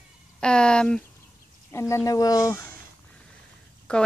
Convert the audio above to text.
And then they will go